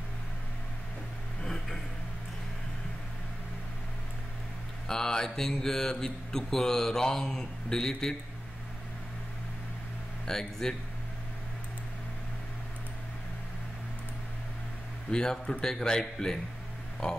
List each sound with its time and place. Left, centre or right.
1.4 s a sound: centre
4.8 s mantra: centre
10.2 s mantra: centre
15.0 s mantra: centre